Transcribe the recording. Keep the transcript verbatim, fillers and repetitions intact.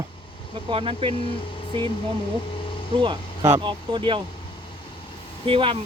เมื่อก่อนมันเป็นซีลหัวหมูรั่ว ครับ ออกตัวเดียว ที่ว่า